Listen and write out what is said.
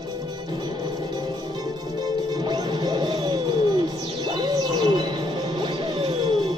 (no speech)